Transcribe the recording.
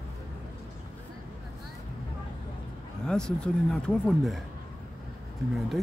Ja, das sind so die Naturwunder, die wir entdecken.